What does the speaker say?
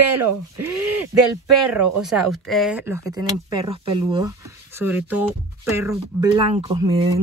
Pelo del perro. O sea, ustedes los que tienen perros peludos, sobre todo perros blancos, me deben